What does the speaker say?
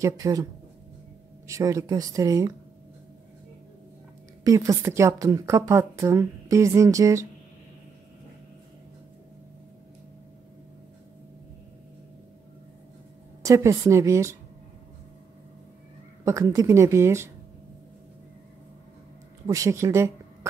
Yapıyorum. Şöyle göstereyim. Bir fıstık yaptım, kapattım. Bir zincir. Tepesine bir. Bakın dibine bir. Bu şekilde.